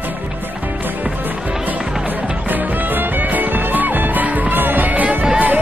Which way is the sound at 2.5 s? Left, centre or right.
Right.